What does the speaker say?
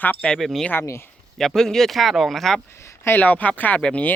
พับไปแบบนี้ครับนี่ อย่าเพิ่งยืดคาดออกนะครับ ให้เราพับคาดแบบนี้